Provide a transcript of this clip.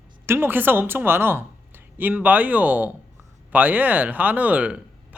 등록회사 엄청 많아. 인바이오, 바이엘, 하늘,